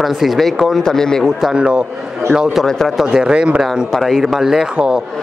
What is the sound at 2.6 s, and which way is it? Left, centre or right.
Speech, centre.